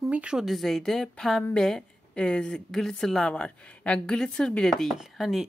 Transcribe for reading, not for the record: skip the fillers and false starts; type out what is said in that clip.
Mikro düzeyde pembe glitterlar var. Yani glitter bile değil. Hani.